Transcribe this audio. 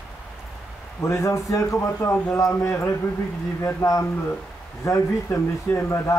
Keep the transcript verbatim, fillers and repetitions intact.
Pour les anciens combattants de l'armée République du Vietnam, j'invite monsieur et madame.